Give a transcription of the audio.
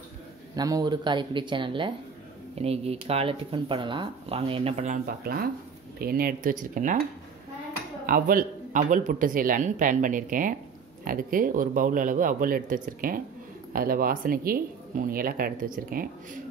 நம்ம ஊர் காரைக்குடி சேனலில் இன்றைக்கி காலை டிஃபன் பண்ணலாம். வாங்க என்ன பண்ணலாம்னு பார்க்கலாம். இப்போ என்ன எடுத்து வச்சுருக்கேன்னா அவல் புட்டு செய்யலான்னு பிளான் பண்ணியிருக்கேன். அதுக்கு ஒரு பவுல் அளவு அவல் எடுத்து வச்சுருக்கேன். அதில் வாசனைக்கு 3 ஏலக்காய் எடுத்து வச்சுருக்கேன்.